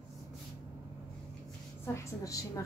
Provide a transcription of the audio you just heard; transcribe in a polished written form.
صراحة الرشيمه.